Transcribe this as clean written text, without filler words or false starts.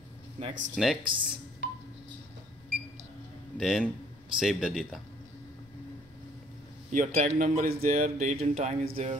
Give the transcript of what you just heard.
Next. Next. Then save the data. Your tag number is there, date and time is there.